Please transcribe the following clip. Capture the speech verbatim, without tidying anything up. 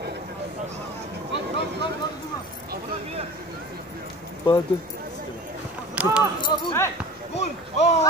Badı.